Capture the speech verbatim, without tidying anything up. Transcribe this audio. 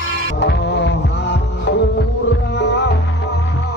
Hampura.